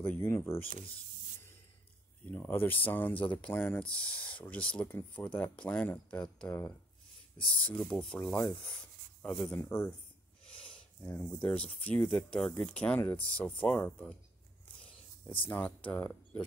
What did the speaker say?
Other universes, you know, other suns, other planets. We're just looking for that planet that is suitable for life other than Earth. And there's a few that are good candidates so far, but it's not, they're